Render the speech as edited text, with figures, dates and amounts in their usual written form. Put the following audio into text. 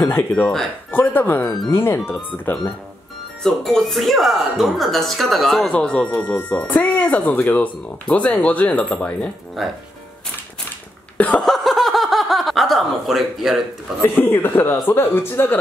れないけど、はい、これ多分2年とか続けたのね。そう、こう次はどんな出し方がある。そうそうそうそうそうそう。1000円札の時はどうすんの？ 5050円だった場合ね。はい。あとはもうこれやるってパターン。いや、だからそれはうちだから。